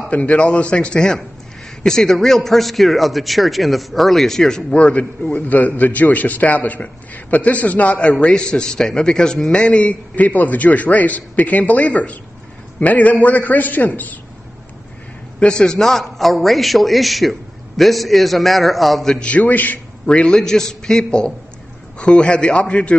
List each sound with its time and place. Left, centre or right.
0.1 s a man's voice: left
15.4 s a man's voice: centre
19.1 s a man's voice: left
20.1 s a man's voice: centre